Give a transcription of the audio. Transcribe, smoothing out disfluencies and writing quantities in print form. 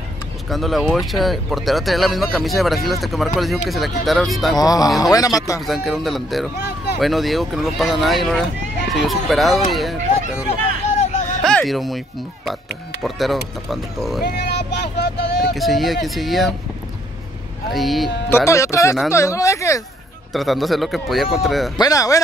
Buscando la bocha. El portero tenía la misma camisa de Brasil hasta que Marco les dijo que se la quitara. Se estaban confundiendo. Buena mata. Pensaban que era un delantero. Bueno, Diego, que no lo pasa a nadie, ahora se vio superado y el portero un tiro muy, muy pata. El portero tapando todo ahí. Hay que seguía, hay que seguía. Ahí Lalo presionando, no lo dejes. Tratando de hacer lo que podía contra. Buena, buena.